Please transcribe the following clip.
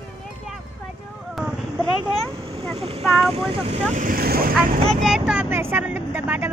ये कि आपका जो ब्रेड है या फिर पाव बोल सकते हो, वो अंदर जाए तो आप ऐसा मतलब दबा दबा।